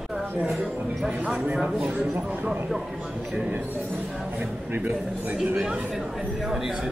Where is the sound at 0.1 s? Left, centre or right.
Centre.